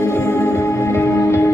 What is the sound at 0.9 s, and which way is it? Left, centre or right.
Music, left.